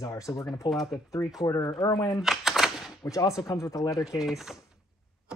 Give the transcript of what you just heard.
Are. So we're going to pull out the 3/4 Irwin, which also comes with a leather case.